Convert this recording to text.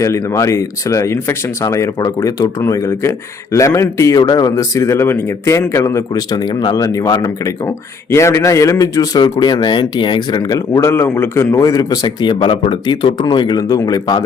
இந்த மாதிரி சில இன்ஃபெக்ஷன்ஸால் ஏற்படக்கூடிய தொற்று நோய்களுக்கு லெமன் டீயோட வந்து சிறிதளவு நீங்கள் தேன் கலந்து குடிச்சிட்டு வந்தீங்கன்னா நல்ல நிவாரணம் கிடைக்கும். ஏன் அப்படின்னா எலுமிச்சை ஜூஸில் இருக்கக்கூடிய அந்த ஆன்டி ஆக்சிடென்ட்கள் உடலில் உங்களுக்கு நோய் எதிர்ப்பு சக்தியை பலப்படுத்தி தொற்று நோய்கள் வந்து உங்களை